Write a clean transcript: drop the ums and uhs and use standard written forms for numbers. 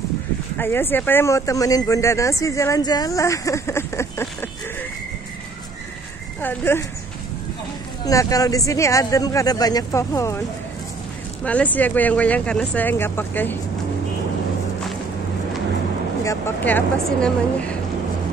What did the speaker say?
Ayo, siapa yang mau temenin Bunda Nasi jalan-jalan? Aduh. Nah, kalau di sini adem karena banyak pohon. Males ya goyang-goyang karena saya nggak pakai apa sih namanya?